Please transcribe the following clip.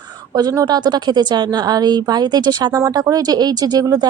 ওই জন্য ওটা অতটা খেতে চায় না। আর এই বাড়িতে যে সাদামাটা করে যে এই যে যেগুলো।